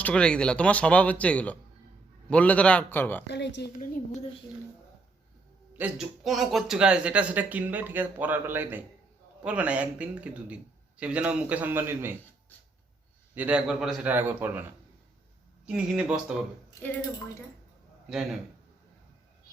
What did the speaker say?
করে রেখে দিলা। তোমার স্বভাব হচ্ছে এগুলো, বললে তো রাগ করবা। তাহলে যেগুলো নিয়ে মুখে দেবো সেগুলো। কোনো করছো গায়ে যেটা সেটা কিনবে, ঠিক আছে, পড়ার বেলায় নেই, পড়বে না একদিন কি দুদিন, সে যেন মুকেশ আম্বানির মেয়ে, যেটা একবার পরে সেটা আর একবার পড়বে না, কিনে কিনে বসতে পারবে। এটা তো বইটা। যাই না আমি।